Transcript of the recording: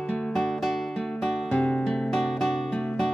(no speech)